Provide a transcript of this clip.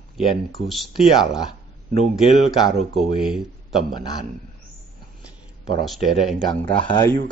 yen Gusti Allah nunggil karo kowe temenan. Para sedherek ingkang rahayu.